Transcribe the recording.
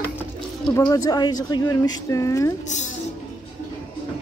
Bu balaca ayıcığı görmüşdün.